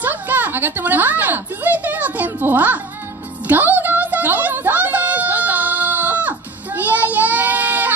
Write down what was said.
しょうか。上がってもらえますか。はい、続いての店舗はガオガオさんです。どうぞ。どうぞ。イエイエーイ。